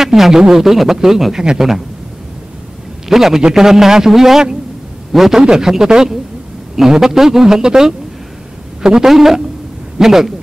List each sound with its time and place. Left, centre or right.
0.0 s a man's voice: centre
3.1 s a man's voice: centre